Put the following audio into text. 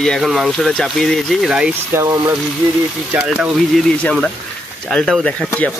এখন মাংসটা চাপিয়ে দিয়েছি, রাইসটাও আমরা ভিজিয়ে দিয়েছি, চালটাও ভিজিয়ে দিয়েছি আমরা, চালটাও দেখাচ্ছি।